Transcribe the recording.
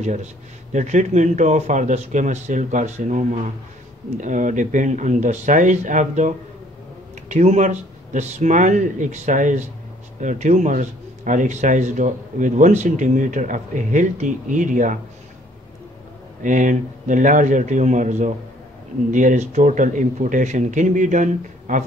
The treatment for the squamous cell carcinoma depend on the size of the tumors. The small excised tumors are excised with 1 centimeter of a healthy area, and the larger tumors, there is total amputation can be done of.